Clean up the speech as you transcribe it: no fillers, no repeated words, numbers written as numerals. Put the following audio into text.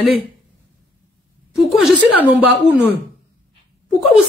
Pourquoi je suis la number uno? Pourquoi vous